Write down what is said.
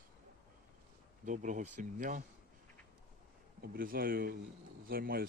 Доброго всім дня. Обрізаю, займаюся.